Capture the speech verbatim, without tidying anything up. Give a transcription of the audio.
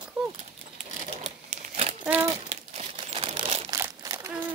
Cool. Well,